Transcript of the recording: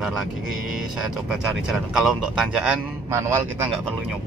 Bentar lagi saya coba cari jalan. Kalau untuk tanjakan manual kita nggak perlu nyoba.